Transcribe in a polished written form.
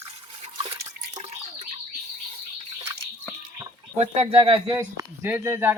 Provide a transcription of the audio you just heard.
প্রত্যেক জায়গায় যে যে যে জায়গা।